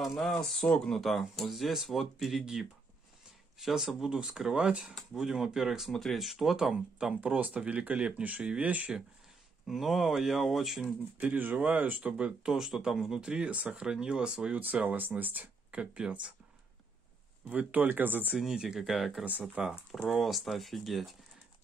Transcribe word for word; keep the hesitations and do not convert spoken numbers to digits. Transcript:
Она согнута. Вот здесь вот перегиб. Сейчас я буду вскрывать. Будем, во-первых, смотреть, что там. Там просто великолепнейшие вещи. Но я очень переживаю, чтобы то, что там внутри, сохранило свою целостность. Капец. Вы только зацените, какая красота. Просто офигеть.